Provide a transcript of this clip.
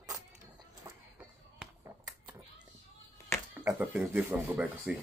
After I finish this, I'm gonna go back and see.